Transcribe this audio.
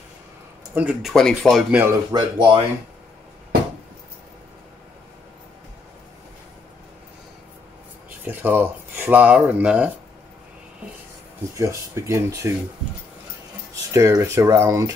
125 ml of red wine. Let's get our flour in there and just begin to stir it around.